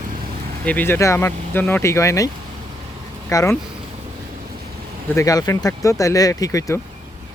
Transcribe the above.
এই ভিসাটা আমার জন্য ঠিক হয় নাই, কারণ যদি গার্লফ্রেন্ড থাকতো তাহলে ঠিক হইতো।